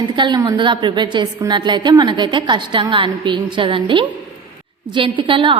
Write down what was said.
జంతికలను ముందుగా ప్రిపేర్ చేసుకున్నట్లయితే మనకైతే కష్టంగా అనిపించదండి. జంతికలు.